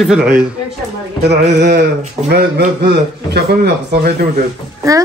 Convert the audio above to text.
في العيد ما كيقولوا لنا خصها ما يتولد.